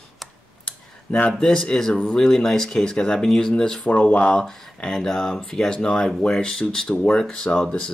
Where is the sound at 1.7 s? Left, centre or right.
Centre.